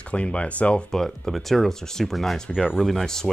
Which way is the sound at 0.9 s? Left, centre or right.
Centre.